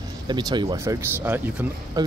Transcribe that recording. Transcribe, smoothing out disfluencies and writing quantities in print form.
Let me tell you why, folks. You can only